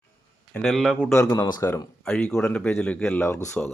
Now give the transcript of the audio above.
എന്റെ എല്ലാ കൂട്ടുകാർക്കും നമസ്കാരം. അഴീക്കോടന്റെ പേജിലേക്ക് എല്ലാവർക്കും സ്വാഗതം.